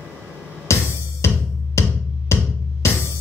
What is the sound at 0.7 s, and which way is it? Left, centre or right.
Music, left.